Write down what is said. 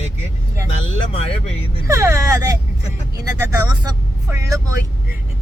നല്ല മഴ പെയ്യുന്നുണ്ട്. അതെ, ഇന്നത്തെ ദിവസം ഫുള്ള് പോയി.